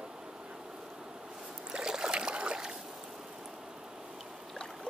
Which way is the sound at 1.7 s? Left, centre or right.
Centre.